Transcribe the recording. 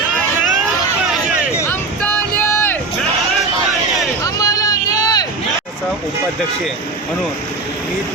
आमचा न्याय, आम्हाला न्याय. चा उपाध्यक्ष म्हणून मी.